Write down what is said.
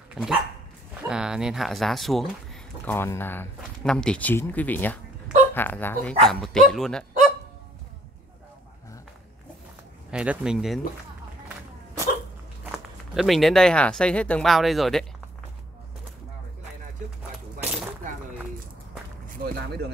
Nên hạ giá xuống còn 5 tỷ 9 quý vị nhé. Hạ giá đến cả 1 tỷ luôn đấy. Hay đất mình đến đây hả? Xây hết tường bao đây rồi đấy. Cái này là trước bà chủ bà chiếm đất ra rồi làm cái đường.